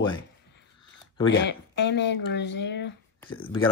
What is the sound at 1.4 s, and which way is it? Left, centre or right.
Speech, left.